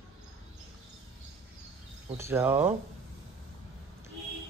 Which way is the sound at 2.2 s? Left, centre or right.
Centre.